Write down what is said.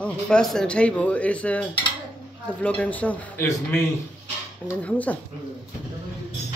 Oh, first on the table is the vlogger himself. It's me. And then Hamza.